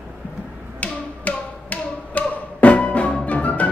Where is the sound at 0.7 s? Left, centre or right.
Left.